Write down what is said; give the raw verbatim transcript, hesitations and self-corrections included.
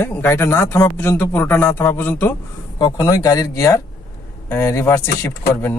গাড়িটা না থামা পর্যন্ত, পুরোটা না থামা পর্যন্ত কখনোই গাড়ির গিয়ার রিভার্সে শিফট করবেন না।